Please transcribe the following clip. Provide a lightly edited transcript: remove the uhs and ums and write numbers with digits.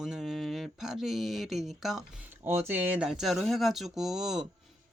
오늘 8일이니까 어제 날짜로 해가지고.